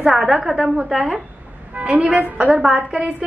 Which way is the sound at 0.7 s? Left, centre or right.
Centre.